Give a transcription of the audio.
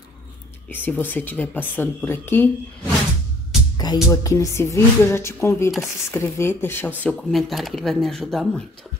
E se você estiver passando por aqui, caiu aqui nesse vídeo, eu já te convido a se inscrever, deixar o seu comentário que ele vai me ajudar muito.